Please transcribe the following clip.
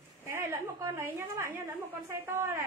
Cái này lẫn một con đấy nhá các bạn nhá, lẫn một con size to này.